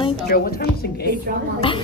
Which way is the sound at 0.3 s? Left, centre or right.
Left.